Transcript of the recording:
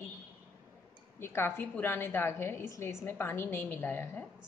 ये काफ़ी पुराने दाग है, इसलिए इसमें पानी नहीं मिलाया है।